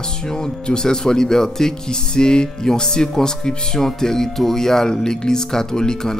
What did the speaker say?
Dyosèz Fò Libète ki se yon sikonskripsyon tèritoryal Legliz Katolik ann.